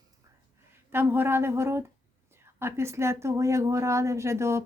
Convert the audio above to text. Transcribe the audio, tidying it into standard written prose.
Там горали город, а після того, як горали вже до